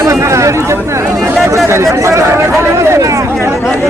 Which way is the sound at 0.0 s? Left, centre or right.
Right.